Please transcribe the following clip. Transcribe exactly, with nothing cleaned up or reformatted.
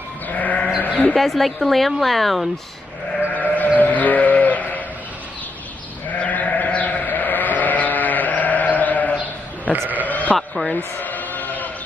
You guys like the Lamb Lounge? That's popcorns.